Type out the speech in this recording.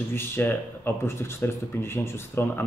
Oczywiście oprócz tych 450 stron.